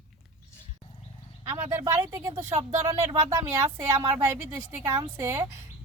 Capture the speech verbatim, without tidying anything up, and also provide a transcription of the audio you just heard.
আমাদের বাড়িতে কিন্তু সব ধরনের বাদামই আছে, আমার ভাই বিদেশ থেকে আনছে।